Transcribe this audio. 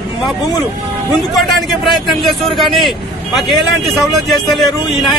మా భూములు గుంజుకోవడానికి ప్రయత్నం చేస్తున్నారు కానీ మాకు ఎలాంటి సౌలత్ చేస్తలేరు. ఈ.